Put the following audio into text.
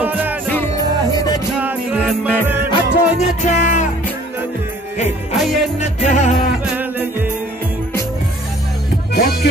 Sillahi be jinni lemme. A tooɲaata. A ye n nata.